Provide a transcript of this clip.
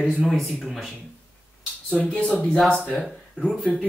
There is no EC2 machine. So in case of disaster, Route